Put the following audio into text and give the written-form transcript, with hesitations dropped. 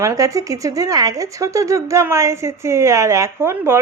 আমার কাছে কিছুদিন আগে ছোট দুর্গা মা এসেছে, আর এখন বড়।